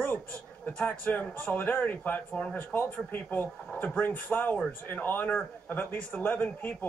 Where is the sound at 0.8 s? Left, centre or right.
Left.